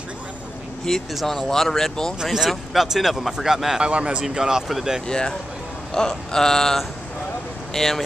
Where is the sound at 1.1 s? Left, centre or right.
Centre.